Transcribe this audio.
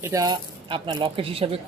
এটা আপনার লকেট হিসাবে।